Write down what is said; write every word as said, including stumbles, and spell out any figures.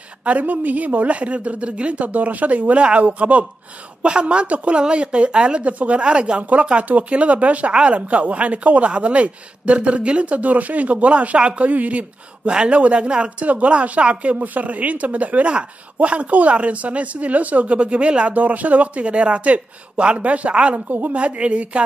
Arrimo muhiima oo la xiriira dardargelinta doorashada iyo walaaca uu qabo. Waxaan maanta kulan la yaqay aalada fogaan aragga aan kula qaatay wakiilada beesha caalamka, waxaana ka wada hadalnay dardargelinta doorashooyinka golaha shacabka, ayuu yidhi. Waxaan la wadaagnay aragtida golaha shacabka ee musharaxiinta madaxweynaha. Waxaan ka wada arrinsanay sidii loo soo gabagabeyn lahaa doorashada waqtiga dheeraatay. Waxaan beesha caalamka ugu mahad celiyey.